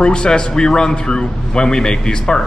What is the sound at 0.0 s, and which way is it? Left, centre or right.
A man's voice, left.